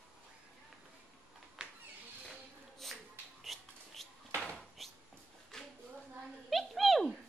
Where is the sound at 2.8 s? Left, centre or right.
Centre.